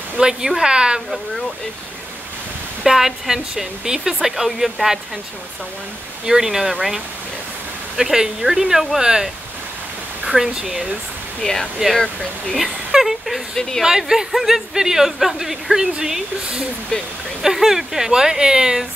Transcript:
Like you have a real issue. Bad tension. Beef is like, oh, you have bad tension with someone. You already know that, right? Yes. Okay, you already know what cringy is. Yeah, you're cringy. This video. This video is about to be cringy. It's been cringy. Okay. What is